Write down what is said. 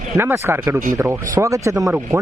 નમસ્કાર ખેડૂત મિત્રો, સ્વાગત છે તમારું.